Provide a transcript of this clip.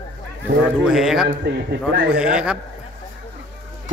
เดี๋ยวรอดูแหครับ รอดูแหครับ